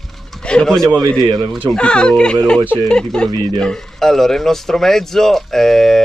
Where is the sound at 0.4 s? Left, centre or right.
Left.